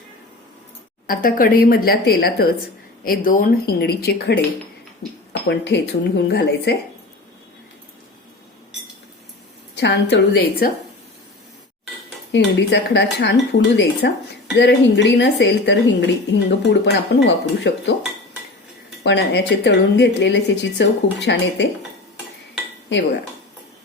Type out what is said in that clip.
आता कढईमधल्या तेलातच हे 2 हिंगडीचे खडे आपण ठेचून घेऊन घालायचे. छान तळू द्यायचं. हिंगडीचा खडा छान फुलू द्यायचा. जर हिंगडी नसेल तर हिंगपूड पण आपण वापरू शकतो, पण याचे तळून घेतलेले त्याची चव खूप छान येते. हे बघा.